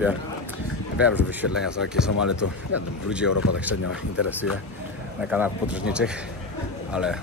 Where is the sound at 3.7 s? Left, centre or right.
Left.